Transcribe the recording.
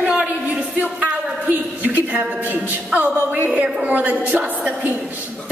Naughty of you to steal our peach. You can have the peach. Oh, but we're here for more than just the peach.